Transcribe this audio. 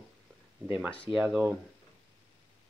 demasiado.